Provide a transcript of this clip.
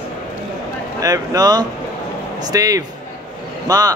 No? Steve? Matt?